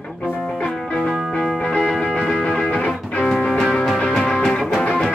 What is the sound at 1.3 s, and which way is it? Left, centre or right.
Music, centre.